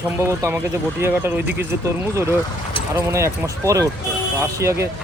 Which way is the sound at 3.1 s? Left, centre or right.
Centre.